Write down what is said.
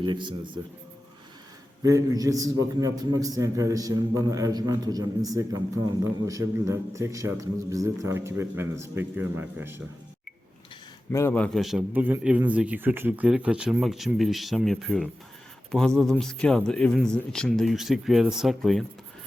Göreceksinizdir. Ve ücretsiz bakım yaptırmak isteyen kardeşlerim bana Ercüment Hocam Instagram kanalından ulaşabilirler. Tek şartımız bizi takip etmeniz. Bekliyorum arkadaşlar. Merhaba arkadaşlar. Bugün evinizdeki kötülükleri kaçırmak için bir işlem yapıyorum. Bu hazırladığımız kağıdı evinizin içinde yüksek bir yerde saklayın.